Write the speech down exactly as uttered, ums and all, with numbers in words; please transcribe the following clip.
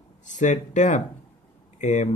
Set up a.